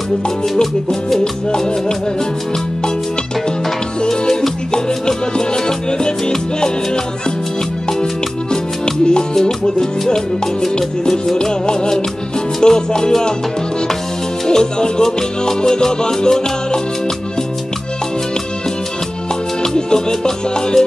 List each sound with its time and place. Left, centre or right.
4.1 s music: centre
5.7 s salsa music: left
8.8 s music: left
9.3 s music: centre
12.6 s salsa music: left
14.5 s salsa music: left
19.6 s music: left